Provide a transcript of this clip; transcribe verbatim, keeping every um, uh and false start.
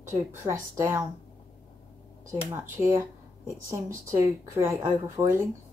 To press down too much here. It seems to create overfoiling.